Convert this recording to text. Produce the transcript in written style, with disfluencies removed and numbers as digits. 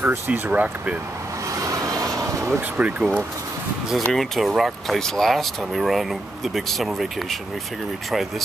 Ercie's Rock Bin. It looks pretty cool. Since we went to a rock place last time we were on the big summer vacation, we figured we'd try this